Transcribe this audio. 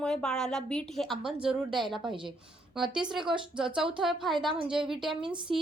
बाळाला बीट हे आपण जरूर द्यायला पाहिजे. तिसरी गोष्ट, चौथा फायदा म्हणजे व्हिटॅमिन सी.